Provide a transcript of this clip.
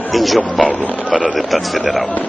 Em João Paulo para deputado federal.